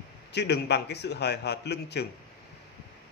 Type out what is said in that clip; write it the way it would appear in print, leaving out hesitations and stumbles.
Chứ đừng bằng cái sự hời hợt lưng chừng.